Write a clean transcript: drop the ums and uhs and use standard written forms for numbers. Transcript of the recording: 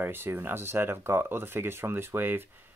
Very soon. As I said, I've got other figures from this wave.